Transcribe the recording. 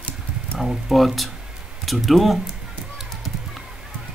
I will put to do.